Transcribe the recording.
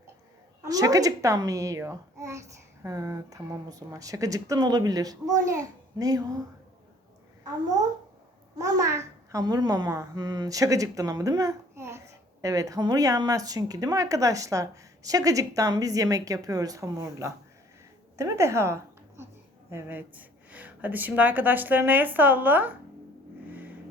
Ama Şakacıktan mı yiyor? Evet. Ha, tamam o zaman. Şakacıktan olabilir. Bu ne? Ne o? Ama mama. Hamur mama. Şakacıktan ama değil mi? Evet. Evet, hamur yenmez çünkü, değil mi arkadaşlar? Şakacıktan biz yemek yapıyoruz hamurla. Değil mi Deha? Evet. Hadi şimdi arkadaşlarına el salla.